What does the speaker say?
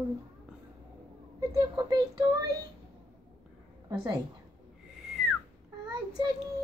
Cadê o cobertor aí? Olha aí. Ai, Johnny.